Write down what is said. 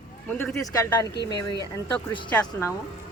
ముందుకు తీసుకెళ్ళడానికి మేము ఎంతో కృషి చేస్తున్నాము.